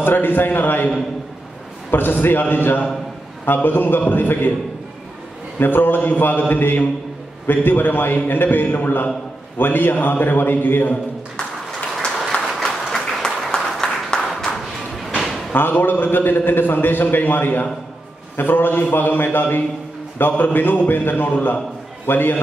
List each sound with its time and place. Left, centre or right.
0.0 s a man's voice: left
1.9 s a man's voice: left
5.6 s a man's voice: left
12.4 s applause: centre
15.0 s music: centre
15.5 s a man's voice: left